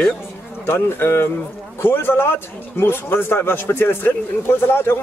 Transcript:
Dann Kohlsalat. Was ist da was Spezielles drin im Kohlsalat?